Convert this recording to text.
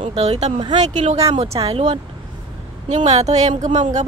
tới tầm 2 kg một trái luôn. Nhưng mà thôi em cứ mong các